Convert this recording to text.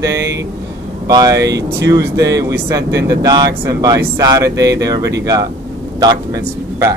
By Tuesday, we sent in the docs, and by Saturday, they already got documents back.